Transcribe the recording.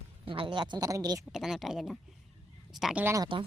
మళ్ళీ వచ్చిన తర్వాత గ్రీస్ కొట్టేదానికి ట్రై చేద్దాం. స్టార్టింగ్లోనే కొట్టాం.